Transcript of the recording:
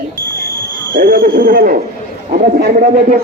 এইভাবে শুরু হলো। আমরা স্যার ম্যাডাম।